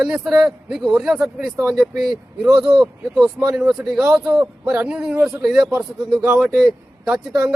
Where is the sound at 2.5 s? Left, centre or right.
Right.